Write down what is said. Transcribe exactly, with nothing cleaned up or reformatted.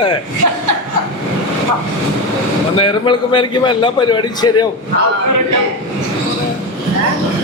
നേരം വെളുക്കുമ്പോഴായിരിക്കും എല്ലാ പരിപാടിയും ശരിയാവും.